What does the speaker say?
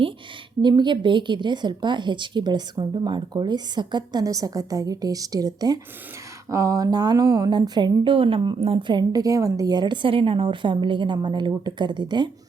ನಿಮಗೆ ಬೇಕಿದ್ದರೆ ಸ್ವಲ್ಪ ಹೆಚ್ಚಿಗೆ ಬಳಸ್ಕೊಂಡು ಮಾಡ್ಕೊಳ್ಳಿ. ಸಖತ್ತಂದರೆ ಸಖತ್ತಾಗಿ ಟೇಸ್ಟ್ ಇರುತ್ತೆ. ನಾನು ನನ್ನ ಫ್ರೆಂಡಿಗೆ ಒಂದು 2 ಸರಿ ನಾನು ಅವ್ರ ಫ್ಯಾಮಿಲಿಗೆ ನಮ್ಮ ಮನೇಲಿ ಊಟಕ್ಕೆ ಕರೆದಿದ್ದೆ.